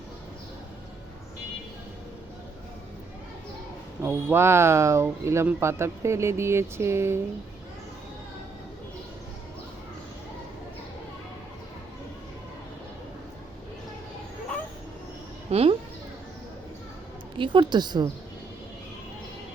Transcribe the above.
Wow, ইলাম পাতা ফেলে দিয়েছে। হুম, কি করতেছো?